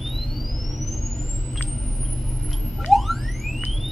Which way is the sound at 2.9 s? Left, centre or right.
Centre.